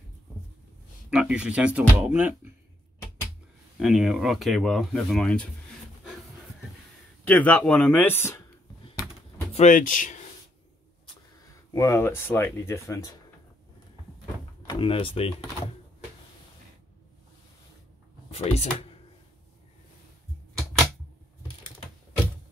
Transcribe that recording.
That usually tends to open it. Anyway, okay, well, never mind. Give that one a miss. Fridge. Well, it's slightly different. And there's the freezer.